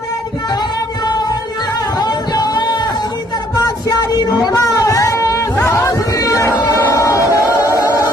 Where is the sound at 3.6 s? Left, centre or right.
Left.